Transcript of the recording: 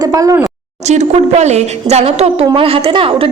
পারলো না। চিরকুট বলে, জানো তো তোমার হাতে না ওটা।